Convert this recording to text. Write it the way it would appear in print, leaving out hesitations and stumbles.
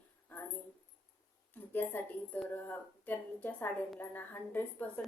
आणि त्यासाठी तर त्यांच्या साड्यांना ना 100%